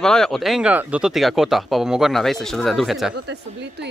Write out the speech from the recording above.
Od enega do totega kota, pa bomo gor navesili še tete duhece. So bili tudi.